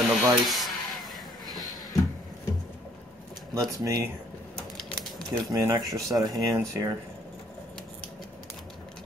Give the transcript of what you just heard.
In the vise gives me an extra set of hands here.